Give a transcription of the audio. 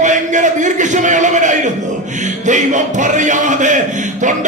ഭയങ്കര ദീർഘക്ഷമയുള്ളവനായിരുന്നു. ദൈവം പറയാതെ തൊണ്ട.